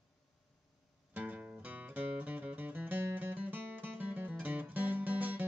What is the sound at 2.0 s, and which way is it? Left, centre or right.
Music, right.